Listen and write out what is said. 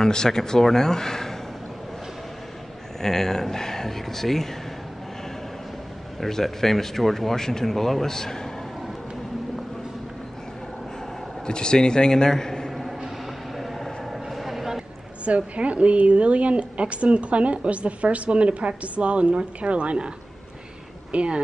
On the second floor now, and as you can see, there's that famous George Washington below us. Did you see anything in there? So apparently Lillian Exum Clement was the first woman to practice law in North Carolina. And